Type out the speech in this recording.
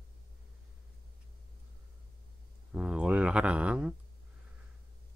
월하랑.